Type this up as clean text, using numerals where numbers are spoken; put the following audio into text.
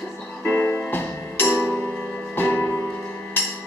(no speech)